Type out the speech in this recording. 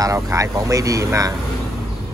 เราขายของไม่ดีมา